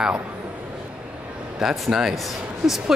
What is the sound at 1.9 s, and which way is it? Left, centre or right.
Speech, centre.